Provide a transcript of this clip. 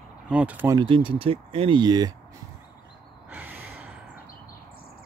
Hard to find a Dinting tick any year.